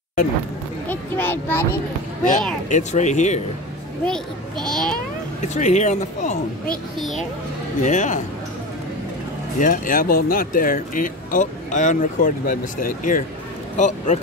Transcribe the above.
It's the red button? Where? Yeah, it's right here. Right there? It's right here on the phone. Right here? Yeah. Yeah, well, not there. Oh, I unrecorded by mistake. Here. Oh,